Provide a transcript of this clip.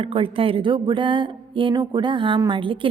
ಮಾಡ್ಕೊಳ್ತಾ ಇರೋದು. ಬುಡ ಏನೂ ಕೂಡ ಹಾರ್ಮ್ ಮಾಡಲಿಕ್ಕಿಲ್ಲ.